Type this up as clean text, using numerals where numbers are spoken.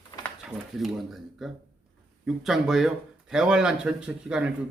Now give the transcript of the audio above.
잡아 데리고 간다니까. 6장 뭐예요? 대환란 전체 기간을.